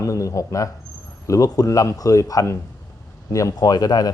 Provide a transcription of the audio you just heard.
3116 นะ หรือว่าคุณลำเพยพันธ์ เนียมพลอยก็ได้นะ